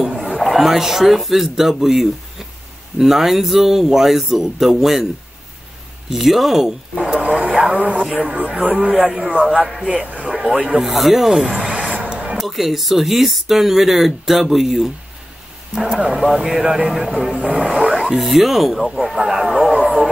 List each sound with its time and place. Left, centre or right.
0.4 s speech: centre
6.1 s speech: centre
7.2 s radio: right
7.7 s a man's voice: right
10.8 s speech: centre
11.5 s a sound: right
12.4 s speech: centre
15.7 s speech: centre
17.5 s a sound: centre
18.1 s speech: centre